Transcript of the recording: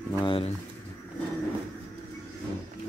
Madre.